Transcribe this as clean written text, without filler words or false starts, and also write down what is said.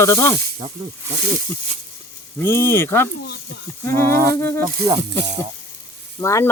ตาท่อง จับเลยจับเลย นี่ครับ หมอบต้องเครื่องนี่แหละ หมาน